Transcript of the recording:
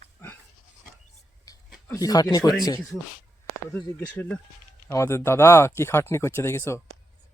কি খাটনি করছে। শুধু জিজ্ঞেস করলো। আমাদের দাদা কি খাটনি করছে দেখিছো?